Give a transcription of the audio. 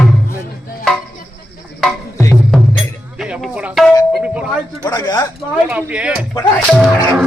டேய், டேய், அப்படி போடா, அப்படி போடா. போடாங்க. போடா அப்படியே. போடா.